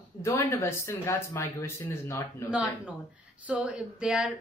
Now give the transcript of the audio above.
Though in the Western Ghats, migration is not noted. Not known. So if they are